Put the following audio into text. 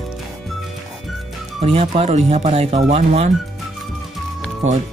और यहाँ पर आएगा 1 1 और।